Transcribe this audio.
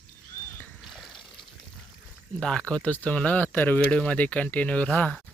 दाखवतोच तुम्हाला, तर व्हिडिओमध्ये कंटिन्यू राहा.